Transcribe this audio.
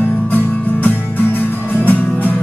(no speech)